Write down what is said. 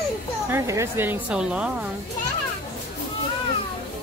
Her hair is getting so long.